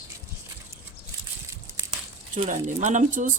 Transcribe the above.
చూడండి, మనం.